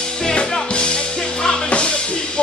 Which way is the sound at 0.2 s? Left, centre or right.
Left.